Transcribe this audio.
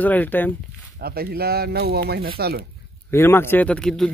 राहील टाइम? आता हिला 9वा महिना चालू आहे. हिने मागच्या येतात की दूध.